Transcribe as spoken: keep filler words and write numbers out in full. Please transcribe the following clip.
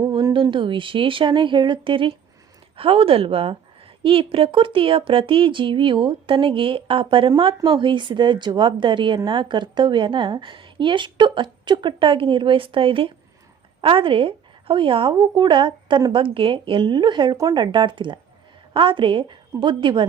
ಒಂದೊಂದು ವಿಶೇಷನೇ ಹೇಳುತ್ತೀರಿ, ಹೌದಲ್ವಾ? ಈ ಪ್ರಕೃತಿಯ ಪ್ರತಿ ಜೀವಿಯು ತನಗೆ ಆ ಪರಮಾತ್ಮ ವಹಿಸಿದ ಜವಾಬ್ದಾರಿಯನ್ನು, ಕರ್ತವ್ಯನ ಎಷ್ಟು ಅಚ್ಚುಕಟ್ಟಾಗಿ ನಿರ್ವಹಿಸ್ತಾ ಇದೆ. ಆದರೆ ಅವು ಯಾವೂ ಕೂಡ ತನ್ನ ಬಗ್ಗೆ ಎಲ್ಲೂ ಹೇಳ್ಕೊಂಡು ಅಡ್ಡಾಡ್ತಿಲ್ಲ. ಆದರೆ ಬುದ್ಧಿವಂತ.